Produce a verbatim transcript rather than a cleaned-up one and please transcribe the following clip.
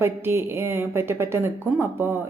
പറ്റി പറ്റ പറ്റ നിൽക്കും. അപ്പോൾ.